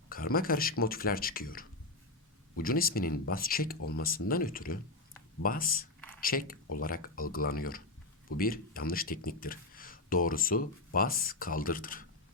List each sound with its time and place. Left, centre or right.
0.1 s speech: left